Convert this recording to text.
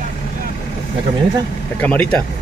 ¿La camioneta? La camarita.